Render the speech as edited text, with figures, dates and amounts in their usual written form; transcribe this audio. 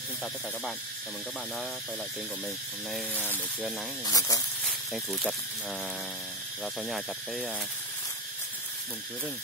Xin chào tất cả các bạn, chào mừng các bạn đã quay lại kênh của mình. Hôm nay buổi trưa nắng thì mình có tranh thủ chặt ra sau nhà chặt cái bông chuối rừng.